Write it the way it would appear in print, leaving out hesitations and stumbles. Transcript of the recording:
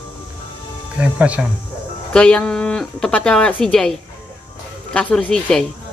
Yang pasang. Ke yang tempatnya si Jai. Kasur si Jai.